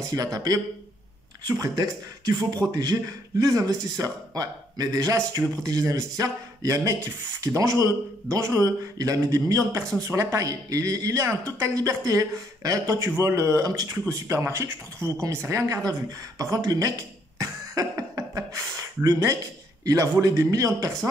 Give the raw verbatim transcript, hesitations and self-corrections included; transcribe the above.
Facile à taper, sous prétexte qu'il faut protéger les investisseurs. Ouais, mais déjà, si tu veux protéger les investisseurs, il y a un mec qui, qui est dangereux, dangereux. Il a mis des millions de personnes sur la paille. Il est, il est en totale liberté. Eh, toi, tu voles un petit truc au supermarché, tu te retrouves au commissariat en garde à vue. Par contre, le mec, le mec, il a volé des millions de personnes.